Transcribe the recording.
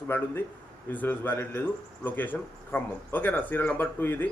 Valid ఉంది, insurance valid లేదు. Location Khammam. ఓకేనా? సీరియల్ నెంబర్ 2 ఇది.